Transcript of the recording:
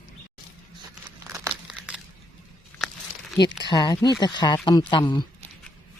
เห็ดขา มีแต่ขาต่ำๆ